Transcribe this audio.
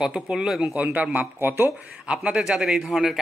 কত পড়লো এবং কোনটার মাপ কত। আপনাদের যাদের এই ধরনের